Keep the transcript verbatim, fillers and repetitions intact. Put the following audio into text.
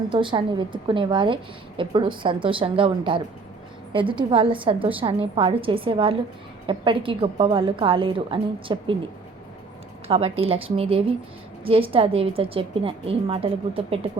సంతోషాన్ని వెతుక్కునే వారే ఎప్పుడూ సంతోషంగా ఉంటారు. ఎదుటి వాళ్ళ సంతోషాన్ని పాడు చేసేవాళ్ళు ఎప్పటికీ గొప్పవాళ్ళు కాలేరు అని చెప్పింది. కాబట్టి లక్ష్మీదేవి జ్యేష్ఠాదేవితో చెప్పిన ఈ మాటలు గుర్తుపెట్టుకు.